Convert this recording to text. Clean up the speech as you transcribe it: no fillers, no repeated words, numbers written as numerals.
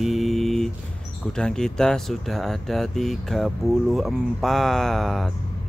Di gudang kita sudah ada 34.